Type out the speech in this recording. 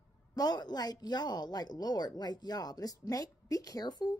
Lord, like y'all, like Lord, like y'all. Just be careful.